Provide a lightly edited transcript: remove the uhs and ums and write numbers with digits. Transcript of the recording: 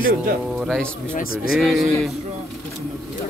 Rice biscuit अरे।